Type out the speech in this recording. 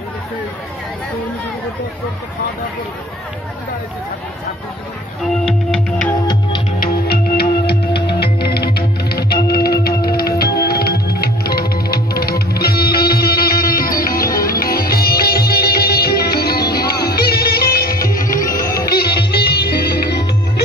(no speech)